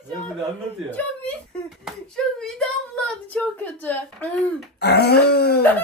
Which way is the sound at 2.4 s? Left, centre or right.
Centre.